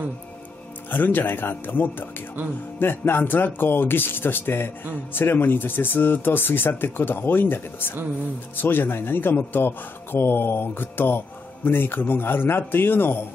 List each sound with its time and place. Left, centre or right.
0.8 s speech: left